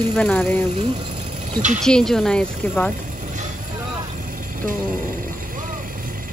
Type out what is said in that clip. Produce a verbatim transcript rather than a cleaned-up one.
बना रहे हैं अभी क्योंकि चेंज होना है इसके बाद। तो।